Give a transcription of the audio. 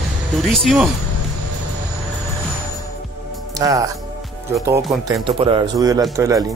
Durísimo. Ah, yo todo contento por haber subido el Alto de la Línea.